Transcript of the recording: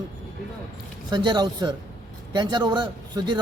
Sanjay Raut sir, त्यांच्याबरोबर सुधीर.